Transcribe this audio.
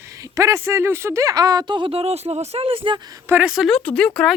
Переселю сюди, а того дорослого селезня переселю туди в край.